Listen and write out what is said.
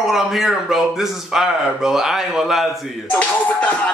What I'm hearing, bro. This is fire, bro. I ain't gonna lie to you. So cold with the hot.